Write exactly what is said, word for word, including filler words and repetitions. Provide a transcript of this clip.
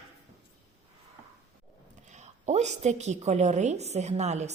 Ось такі кольори сигналів.